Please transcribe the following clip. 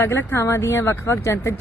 الگ الگ تھاواں دیاں وکھ وکھ جنتک۔